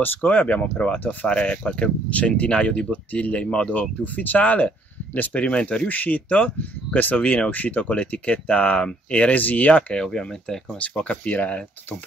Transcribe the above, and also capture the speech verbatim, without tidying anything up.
E abbiamo provato a fare qualche centinaio di bottiglie in modo più ufficiale. L'esperimento è riuscito, questo vino è uscito con l'etichetta Eresia, che ovviamente, come si può capire, è tutto un